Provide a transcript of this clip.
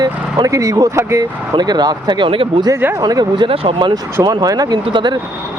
অনেকের ইগো থাকে, অনেকের রাগ থাকে, অনেকে বুঝে যায়, অনেকে বুঝে না, সব মানুষ সমান হয় না, কিন্তু তাদের।